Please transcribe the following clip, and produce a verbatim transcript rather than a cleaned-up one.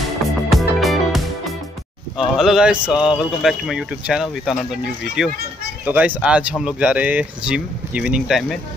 Hello guys, welcome back to my YouTube channel with another new video. तो guys आज हम लोग जा रहे हैं gym evening time में।